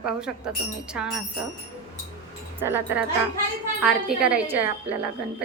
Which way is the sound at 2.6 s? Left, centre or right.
Centre.